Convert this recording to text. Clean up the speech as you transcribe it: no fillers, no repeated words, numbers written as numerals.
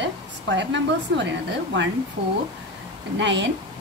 Square numbers എന്ന് പറയുന്നത് 1, 4, 9.